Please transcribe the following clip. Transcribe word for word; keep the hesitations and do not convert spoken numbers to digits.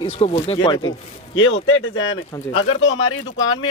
इसको बोलते हैं क्वालिटी। ये देखो, ये होते हैं डिजाइन। हाँ जी। अगर तो हमारी दुकान में।